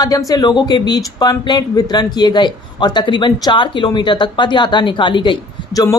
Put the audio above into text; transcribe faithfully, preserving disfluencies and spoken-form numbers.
माध्यम से लोगों के बीच पंपलेट वितरण किए गए और तकरीबन चार किलोमीटर तक पदयात्रा निकाली गई, जो।